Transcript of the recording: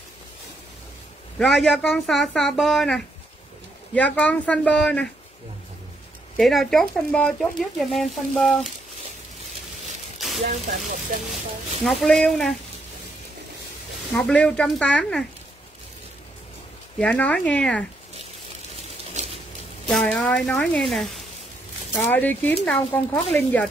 Rồi giờ con xà bơ nè. Giờ con xanh bơ nè. Chị nào chốt xanh bơ chốt giúp giùm em xanh bơ. Lan Phạm 180. Ngọc Liêu nè. Ngọc Liêu 180 nè. Dạ nói nghe à. Trời ơi nói nghe nè. Trời đi kiếm đâu con khót linh giờ.